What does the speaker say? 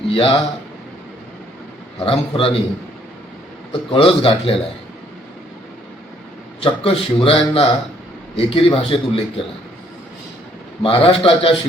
या हरामखोरांनी तर कळस गाठलेला आहे. चक्क शिवरायांना एकेरी भाषेत उल्लेख केला. महाराष्ट्राच्या.